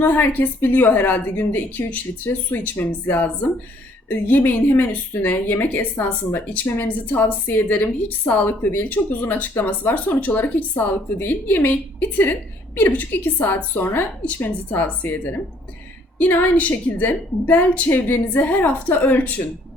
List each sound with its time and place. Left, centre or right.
0.0 s a woman's voice: left